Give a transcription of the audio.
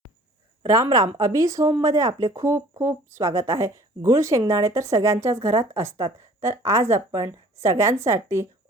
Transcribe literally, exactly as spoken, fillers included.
राम राम, अबीस होममध्ये आपले खूप खूप स्वागत आहे. गुळ शेंगदाणे तर सगळ्यांच्याच घरात असतात, तर आज आपण सगळ्यांसाठी.